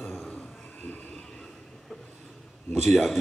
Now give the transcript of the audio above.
मुझे याद।